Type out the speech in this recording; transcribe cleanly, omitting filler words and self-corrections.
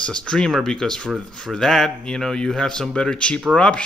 streamer, because for that, you know, you have some better, cheaper options.